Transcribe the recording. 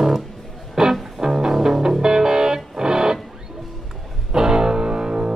(no speech)